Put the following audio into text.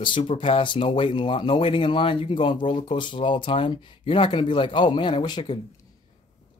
Super Pass, no waiting in line. You can go on roller coasters all the time. You're not going to be like, oh man, I wish I could